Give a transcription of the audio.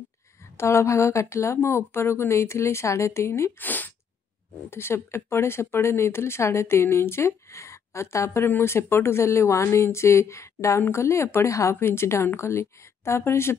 ତଳ ଭାଗ କାଟିଲା, ମୁଁ ଉପରକୁ ନେଇଥିଲି 3.5, ସେ ଏପଟେ ସେପଟେ ନେଇଥିଲି 3.5 ଇଞ୍ଚ। ଆଉ ତାପରେ ମୁଁ ସେପଟୁ ଦେଲି 1 ଇଞ୍ଚ ଡାଉନ୍ କଲି, ଏପଟେ half inch down କଲି। ତାପରେ ସେ।